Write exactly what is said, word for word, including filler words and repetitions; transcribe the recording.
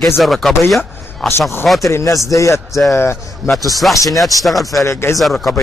الأجهزة الرقابية عشان خاطر الناس ديت آه، ما تصلحش انها تشتغل في الأجهزة الرقابية.